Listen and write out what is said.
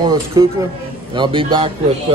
This Cuca, and I'll be back with